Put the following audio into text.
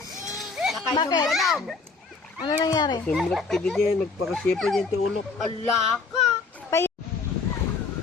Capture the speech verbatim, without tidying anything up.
Bakit? Ano nangyari? Simlak kita dyan, nagpakasipa dyan ti ulok. Ala ka. Pay.